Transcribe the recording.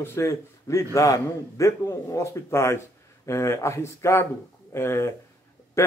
Você lidar dentro de hospitais arriscado,